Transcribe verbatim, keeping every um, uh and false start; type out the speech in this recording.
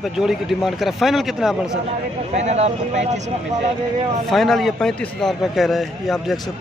जोड़ी की डिमांड करें। फाइनल कितना बन सर? फाइनल आपको पैंतीस में मिल जाएगी। फाइनल ये पैंतीस हज़ार रुपये कह रहे हैं, ये आप देख सकते।